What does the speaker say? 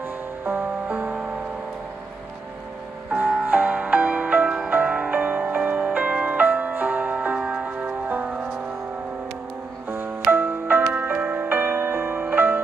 (no speech)